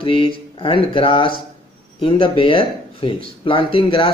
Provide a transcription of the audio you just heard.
Trees and grass in the bare fields. Planting grass.